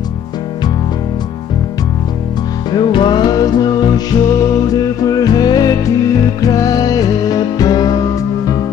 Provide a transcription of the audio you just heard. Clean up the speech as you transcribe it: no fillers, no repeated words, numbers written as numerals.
There was no shoulder for her to cry upon.